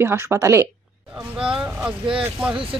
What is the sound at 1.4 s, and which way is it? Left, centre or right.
Speech, centre.